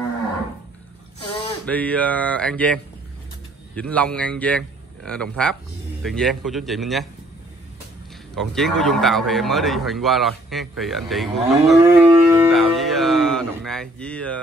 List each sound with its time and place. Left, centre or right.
1.7 s a man's voice: centre
8.4 s speech: centre